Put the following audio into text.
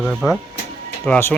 ব্যাপার। তো আসুন।